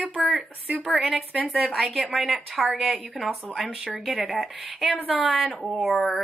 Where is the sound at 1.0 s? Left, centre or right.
Right.